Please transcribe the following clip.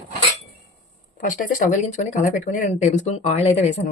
First అయితే stove వెలిగించుకొని కళాయి పెట్టుకొని 2 table spoon oil అయితే వేసాను.